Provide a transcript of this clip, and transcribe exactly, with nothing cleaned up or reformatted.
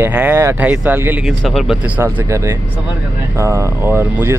हैं अट्ठाईस साल के, लेकिन सफ़र बत्तीस साल से कर रहे हैं। सफ़र कर रहे हैं। हाँ, और मुझे।